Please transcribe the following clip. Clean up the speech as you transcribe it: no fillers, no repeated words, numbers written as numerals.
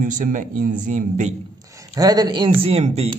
يسمى إنزيم B. هذا الإنزيم B.